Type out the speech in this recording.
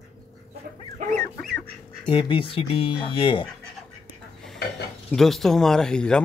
ABCD ये है। दोस्तों हमारा हीरा।